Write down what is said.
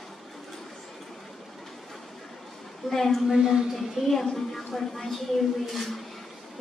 แรงบันดาลใจที่อยากเป็นนักกฎหมายชีวิน